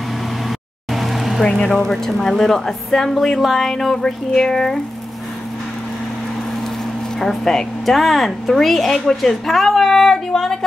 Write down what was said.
Bring it over to my little assembly line over here. Perfect. Done. 3 Eggwiches. Power, do you want to